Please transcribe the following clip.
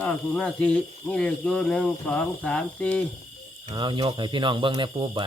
สุนาสีมีเลขอยู่ 1 2 3 4 เอายกให้พี่น้องเบิ่งแหน่ปู่บา